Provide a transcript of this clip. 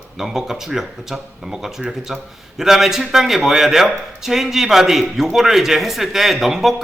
넘버 값 출력, 그쵸? 넘버 값 출력했죠? 그 다음에 7단계 뭐 해야 돼요? change body 요거를 이제 했을 때 넘버.